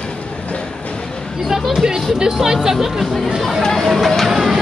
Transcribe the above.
J'ai pas que les trucs de 100 et de 50.